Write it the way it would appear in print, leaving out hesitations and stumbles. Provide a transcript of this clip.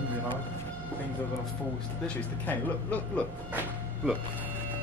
You know, things are going to fall. Literally, it's decaying. Look, look, look, look.